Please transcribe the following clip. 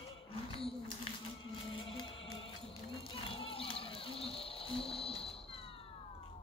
Dia kemudian sempat menunjuk dua cewek yang